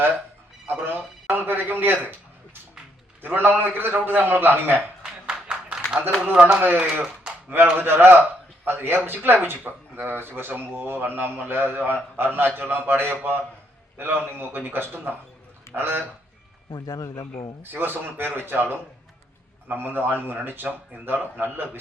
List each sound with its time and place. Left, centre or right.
0.9 s a man's voice: right
3.2 s a man's voice: right
5.0 s clapping: centre
6.3 s speech: right
6.6 s a man's voice: right
17.6 s a man's voice: right